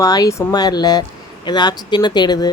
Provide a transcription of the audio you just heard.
வாய் சும்மா இல்லை, ஏதாச்சும் தின்ன தேடுது.